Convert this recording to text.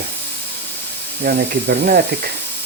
Я не кібернетик.